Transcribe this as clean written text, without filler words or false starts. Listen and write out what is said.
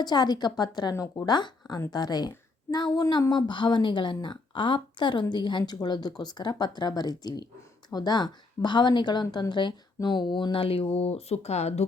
ಔಪಚಾರಿಕ ಪತ್ರನೂ ಕೂಡ ಅಂತಾರೆ. ನಾವು ನಮ್ಮ ಭಾವನೆಗಳನ್ನು ಆಪ್ತರೊಂದಿಗೆ ಹಂಚಿಕೊಳ್ಳೋದಕ್ಕೋಸ್ಕರ ಪತ್ರ ಬರಿತೀವಿ, ಹೌದಾ? ಭಾವನೆಗಳು ಅಂತಂದರೆ ನೋವು, ನಲಿವು, ಸುಖ, ದುಃಖ.